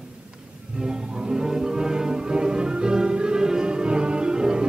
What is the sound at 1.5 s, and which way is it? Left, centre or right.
Music, right.